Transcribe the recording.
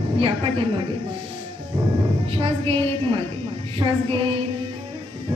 या पाठीमागे. श्वास घेत मागे, श्वास घेत.